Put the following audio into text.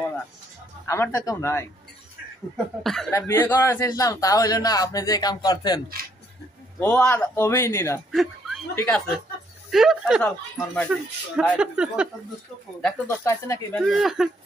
আমার তো কেউ নাই। এটা বিয়ে করার চেয়েছিলাম, তা হইলো না। আপনি যে কাম করছেন ও আর হবেই নি না। ঠিক আছে, চল, আমার বাড়ি। দেখো দোস্ত আছে নাকি?